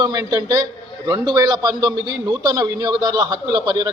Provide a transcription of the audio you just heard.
ఏంటంటే 2019 నూతన వినియోగదారుల హక్కుల పరిరక్షణ.